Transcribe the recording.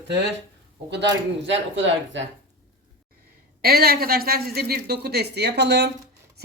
O kadar güzel, o kadar güzel. Evet arkadaşlar, size bir doku testi yapalım.